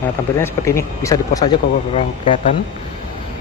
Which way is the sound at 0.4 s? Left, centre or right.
Centre.